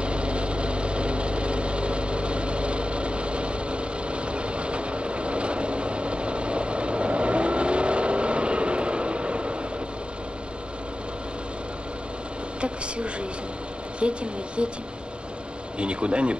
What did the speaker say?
Так всю жизнь. Едем и едем. И никуда не